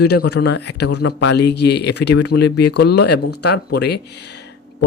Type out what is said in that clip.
দুইটা ঘটনা, একটা ঘটনা পালিয়ে গিয়ে এফিডেভিট মূলে বিয়ে করলো এবং তারপরে।